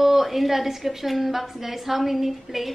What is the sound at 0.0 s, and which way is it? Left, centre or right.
A woman's voice, centre.